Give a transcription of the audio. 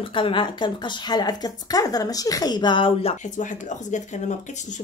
كنبقى شحال عاد كتقاد، راه ماشي خايبة ولا، حيت واحد الأخت قالت لك أنا ما بقيتش نشوف.